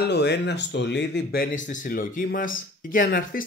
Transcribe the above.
Άλλο ένα στολίδι μπαίνει στη συλλογή μας για να έρθει.